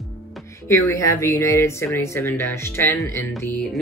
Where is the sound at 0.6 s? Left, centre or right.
Centre.